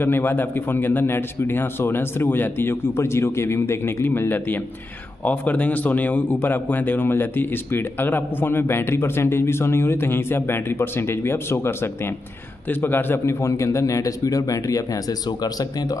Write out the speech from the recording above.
करने के बाद आपके फ़ोन के अंदर नेट स्पीड यहाँ शो होना शुरू हो जाती है, जो कि ऊपर 0 KB में देखने के लिए मिल जाती है। ऑफ कर देंगे शो नहीं होगी, ऊपर आपको यहाँ देखने को मिल जाती है स्पीड। अगर आपको फ़ोन में बैटरी परसेंटेज भी शो नहीं हो रही तो यहीं से आप बैटरी परसेंटेज भी आप शो कर सकते हैं। तो इस प्रकार से अपने फ़ोन के अंदर नेट स्पीड और बैटरी आप यहाँ से शो कर सकते हैं। तो।